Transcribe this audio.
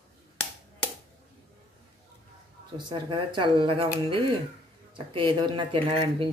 చూసారు కదా, చల్లగా ఉంది. చక్కగా ఏదో తినాలనిపించింది.